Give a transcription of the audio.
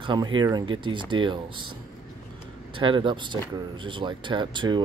Come here and get these deals. Tatted up stickers. These are like tattoo.